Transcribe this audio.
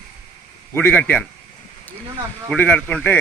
గుడి కట్టాను. గుడి కడుతుంటే.